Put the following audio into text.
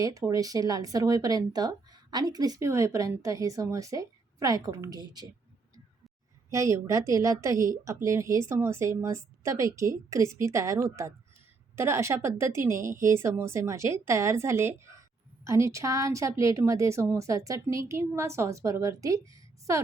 थोडेसे लालसर होईपर्यंत आणि क्रिस्पी होईपर्यंत हे समोसे फ्राय करून घ्यायचे. ह्या एवढ्या तेलातही आपले हे समोसे मस्तपैकी क्रिस्पी तयार होतात. तर अशा पद्धतीने हे समोसे माझे तयार झाले आणि छानशा प्लेटमध्ये समोसा चटणी किंवा सॉसबरोबर ती सर्व.